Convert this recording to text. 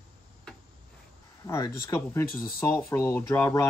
All right, just a couple pinches of salt for a little dry brine.